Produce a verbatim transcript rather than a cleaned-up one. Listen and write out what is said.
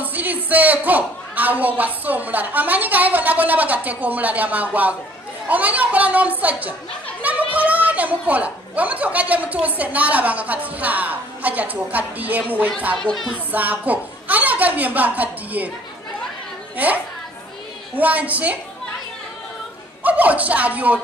Nzirizeeko awo wase omulala. Amanyi gaye gonna gonna bagatteko omulala amangu ago. Omanyi okola n'omusajja nemukola nemukola, wemutuuka gye mutuuse n'alaba nga kati ha Hajati okaddiyeemu, weetaaga okuzzaako. Ani agambye mba nkaddiyeemu? Eh? Wangi oba okyali?